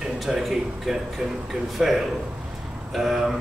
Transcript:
In Turkey can fail.